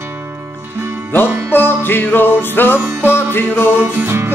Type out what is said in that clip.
The Bothy roads, the Bothy roads.